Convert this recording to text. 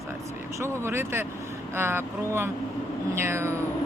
Якщо говорити про